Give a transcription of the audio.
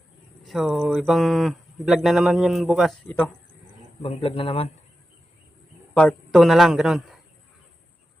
So, ibang vlog na naman yun bukas ito. Ibang vlog na naman. Part 2 na lang, ganun.